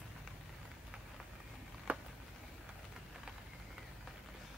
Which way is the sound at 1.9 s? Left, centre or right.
Right.